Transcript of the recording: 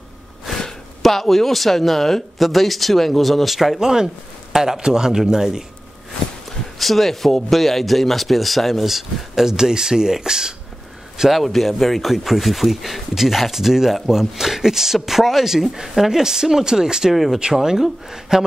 But we also know that these two angles on a straight line add up to 180. So therefore, BAD must be the same as DCX. So that would be a very quick proof if we did have to do that one. It's surprising, and I guess similar to the exterior of a triangle, how